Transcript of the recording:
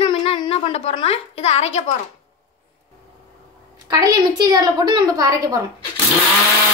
நம்ம என்ன பண்ண போகிறோம்னா இதை அரைக்க போகிறோம். கடலையை மிக்சி ஜாரில் போட்டு நம்ம இப்போ அரைக்க போகிறோம்.